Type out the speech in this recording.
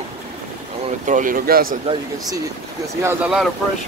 I'm going to throw a little gas like that. You can see, because he has a lot of pressure.